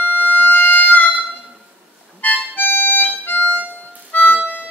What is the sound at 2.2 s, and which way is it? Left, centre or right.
Harmonica, left.